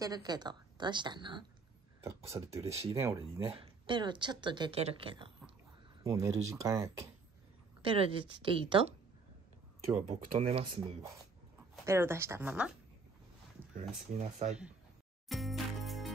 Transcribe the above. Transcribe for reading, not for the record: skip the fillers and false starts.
てるけど、どうしたの？抱っこされて嬉しいね、俺にね。ベロちょっと出てるけど。もう寝る時間やけ。ベロ出てていいと？今日は僕と寝ます、ムーは。ベロ出したまま。おやすみなさい。